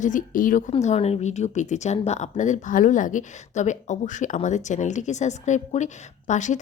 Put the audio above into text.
যদি এই রকম ধরনের ভিডিও পেতে চান বা আপনাদের ভালো লাগে, তবে অবশ্যই আমাদের চ্যানেলটিকে সাবস্ক্রাইব করে পাশে।